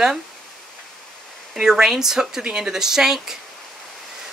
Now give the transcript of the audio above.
And your reins hooked to the end of the shank.